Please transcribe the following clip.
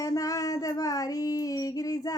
नाद भारी, गिरिजा.